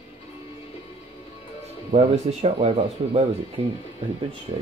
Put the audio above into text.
Where was the shop? Whereabouts? Where was it? King? Was it Bridge Street?